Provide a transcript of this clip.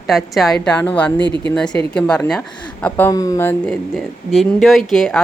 ടച്ചായിട്ടാണ് വന്നിരിക്കുന്നത് ശരിക്കും പറഞ്ഞാൽ. അപ്പം ജിന്റോയ്ക്ക്.